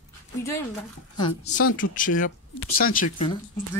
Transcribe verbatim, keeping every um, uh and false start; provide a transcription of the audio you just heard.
Videoyum ben. Ha, sen tut şey yap. Sen çek beni.